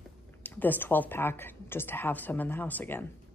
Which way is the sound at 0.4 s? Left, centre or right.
Left.